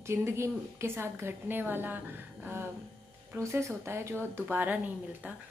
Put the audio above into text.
ज़िंदगी के साथ घटने वाला प्रोसेस होता है जो दोबारा नहीं मिलता।